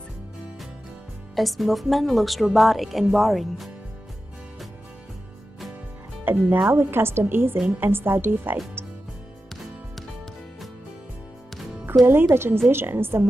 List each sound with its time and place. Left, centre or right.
1.3 s speech: centre
6.2 s speech: right
6.7 s a woman's voice: right
11.8 s a woman's voice: right